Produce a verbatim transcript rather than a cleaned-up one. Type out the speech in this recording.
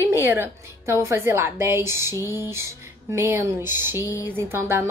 Primeira. Então, eu vou fazer lá dez x menos x, então dá